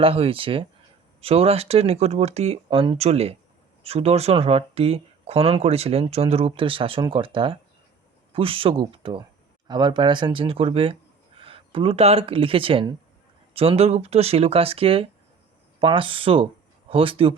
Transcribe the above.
হয়েছে সৌরাষ্ট্রের নিকটবর্তী অঞ্চলে সুদর্শন হ্রদটি খনন করেছিলেন চন্দ্রগুপ্তের শাসনকর্তা পুষ্যগুপ্ত। আবার প্যারাসন চেঞ্জ করবে। প্লুটার্ক লিখেছেন চন্দ্রগুপ্ত সেলুকাসকে 500 হস্তি।